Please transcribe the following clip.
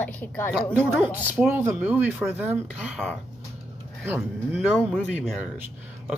He got a No, don't spoil the movie for them. God. You have no movie manners.